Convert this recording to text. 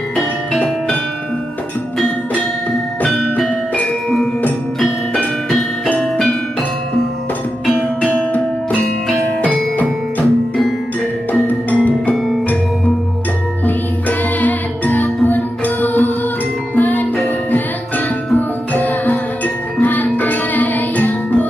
Lihat kebunku penuh dengan bunga, ada yang